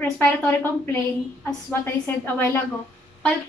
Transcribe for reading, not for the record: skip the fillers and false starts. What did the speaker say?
Respiratory complaint, as what I said a while ago,